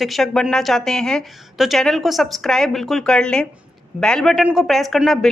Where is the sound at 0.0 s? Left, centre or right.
Centre.